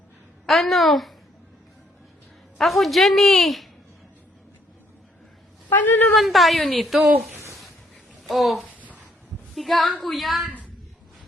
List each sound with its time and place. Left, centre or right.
0.4 s a woman's voice: centre
2.6 s a woman's voice: centre
5.7 s speech: left
6.1 s a woman's voice: centre
8.2 s a child's voice: centre
8.7 s a sound: right
9.6 s a woman's voice: centre